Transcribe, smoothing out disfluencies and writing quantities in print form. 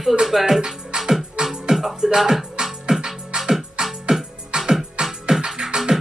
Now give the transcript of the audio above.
Feel the burn after that.